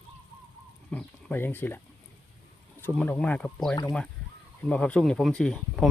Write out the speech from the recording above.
ไว้จั่งซี้แหละ ซุมมันออกมาก็ปล่อยมันออกมา เห็นบ่ครับ ซุมนี่ผม